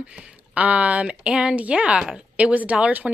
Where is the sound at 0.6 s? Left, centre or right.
Right.